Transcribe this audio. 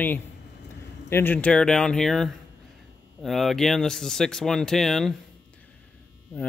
Engine tear down here. Again, this is 6110.